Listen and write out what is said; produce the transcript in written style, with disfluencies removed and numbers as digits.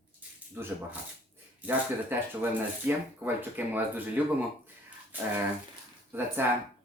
Дуже багато. Дякую за те, що ви в нас є. Ковальчуки, ми вас дуже любимо. За це.